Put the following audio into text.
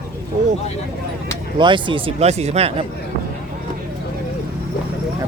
โอ้140 145นะครับ